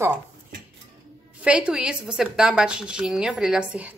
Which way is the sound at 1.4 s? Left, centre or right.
Centre.